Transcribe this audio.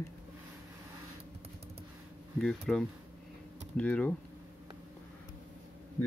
Give from 0.